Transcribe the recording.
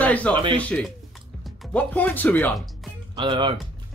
It's not fishy. What points are we on? I don't know.